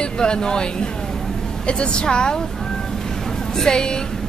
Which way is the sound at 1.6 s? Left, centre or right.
Left.